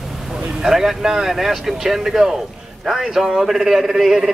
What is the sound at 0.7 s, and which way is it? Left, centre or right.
Speech, centre.